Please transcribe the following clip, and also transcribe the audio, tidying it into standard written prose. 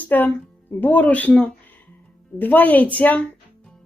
Борошно, 2 яйця.